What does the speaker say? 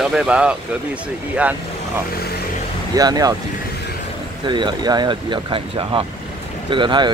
小北百货隔壁是义安啊，义安药局，这里有义安药局要看一下哈。这个它有。